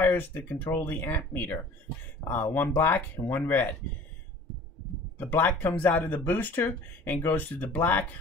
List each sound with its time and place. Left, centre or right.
0.0 s speech: left
5.1 s speech: left